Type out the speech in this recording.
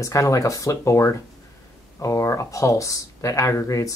It's kind of like a flipboard or a pulse that aggregates